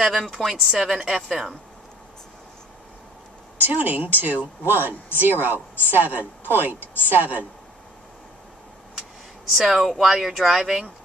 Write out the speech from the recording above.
7.7 FM. Tuning to 107.7. So while you're driving,